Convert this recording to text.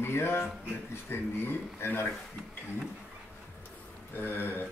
Μία με τη στενή, εναρκτική.